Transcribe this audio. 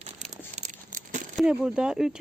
Yine burada Ülker.